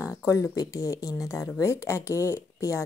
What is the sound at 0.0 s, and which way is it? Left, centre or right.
A woman's voice, left.